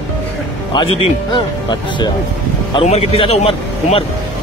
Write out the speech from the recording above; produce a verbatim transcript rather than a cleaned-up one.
आजुद्दीन। अच्छा, और उम्र कितनी चाचा? उम्र उम्र?